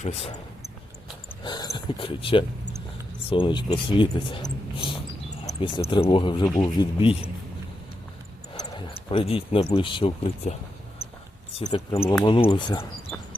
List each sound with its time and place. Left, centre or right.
1.5 s speech: centre
8.5 s speech: left
11.5 s speech: left